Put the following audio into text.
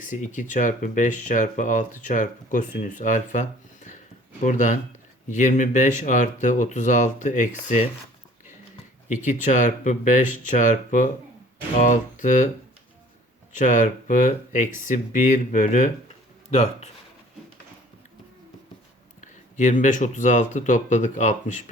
Eksi 2 çarpı 5 çarpı 6 çarpı kosinüs alfa. Buradan 25 artı 36 eksi 2 çarpı 5 çarpı 6 çarpı eksi 1 bölü 4. 25 36 topladık 65.